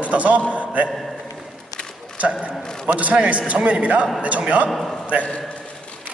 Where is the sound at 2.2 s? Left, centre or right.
Right.